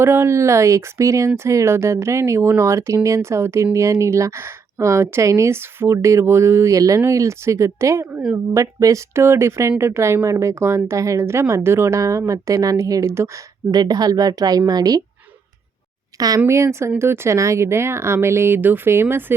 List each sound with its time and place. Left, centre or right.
0.0 s speech: right
8.1 s speech: centre
8.5 s speech: right
13.7 s speech: right
16.1 s speech: right
16.5 s speech: right